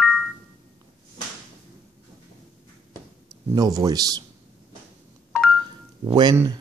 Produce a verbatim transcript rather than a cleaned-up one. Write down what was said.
No voice. When.